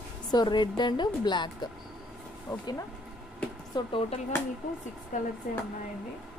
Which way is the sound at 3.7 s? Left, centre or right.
Left.